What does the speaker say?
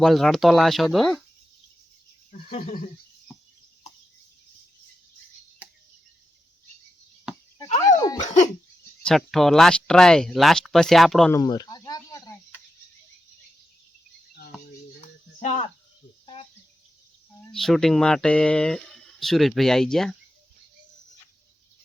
બોલ રડતો લાશો તો. છઠ્ઠો, last try, last પછી આપણો નંબર. શૂટિંગ માટે સુરેશભાઈ આવી ગયા.